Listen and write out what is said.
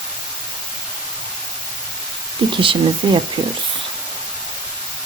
Dikişimizi yapıyoruz.